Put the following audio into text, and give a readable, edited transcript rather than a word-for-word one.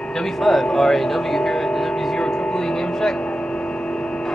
W5RAW here at the W0 Triple E Ham Shack.